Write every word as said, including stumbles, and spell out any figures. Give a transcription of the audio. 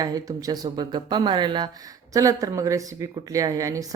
आहे तुमच्यासोबत गप्पा मारायला. चला तर मग रेसिपी कुठली आहे आणि.